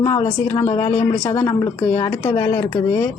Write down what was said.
அவ்வளோ சீக்கிரம் நம்ம வேலையை முடித்தாதான் நம்மளுக்கு அடுத்த வேலை இருக்குது.